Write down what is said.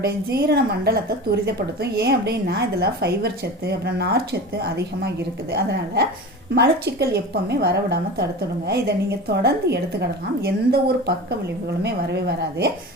ஜீரண மண்டலத்தை துரிதப்படுத்தும். ஏன் அப்படின்னா இதில் ஃபைபர் சத்து அப்புறம் நார்ச்சத்து அதிகமாக இருக்குது. அதனால் மலச்சிக்கல் எப்போவுமே வரவிடாமல் தடுத்துடுங்க. இதை நீங்கள் தொடர்ந்து எடுத்துக்கிடலாம். எந்த ஒரு பக்க விளைவுகளுமே வரவே வராது.